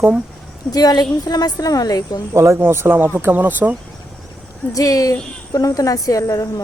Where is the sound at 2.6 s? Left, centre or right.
Right.